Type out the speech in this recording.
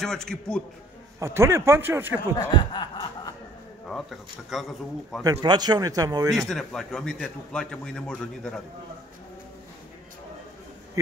Pančevački put. A to li je Pančevački put? Da, така ga zovu. Jel plaćaju oni tamo ovi? Ništa ne plaćaju, a mi te tu plaćamo i ne može od njih da radimo.